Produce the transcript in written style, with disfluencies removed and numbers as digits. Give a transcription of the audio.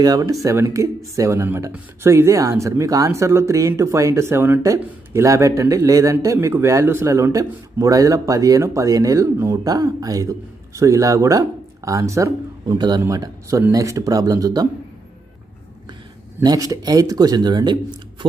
కాబట్టి 7కి 7 అనమాట. సో ఇదే ఆన్సర్. మీకు ఆన్సర్లో 3 × 5 × 7 ఉంటే ఇలా పెట్టండి, లేదంటే మీకు వాల్యూస్లలో ఉంటే 3 5 15, 15 7 105. సో ఇలా కూడా ఆన్సర్ ఉంటుంది అనమాట. So next problem చూద్దాం. Next eighth question చూడండి.